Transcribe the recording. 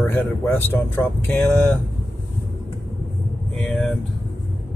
We're headed west on Tropicana, and